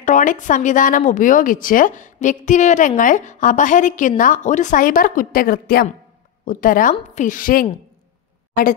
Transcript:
Electronic സംവിധാനം ഉപയോഗിച്ച് വ്യക്തിവിവരങ്ങൾ അപഹരിക്കുന്ന ഒരു സൈബർ കുറ്റകൃത്യം. ഉത്തരം ഫിഷിംഗ്.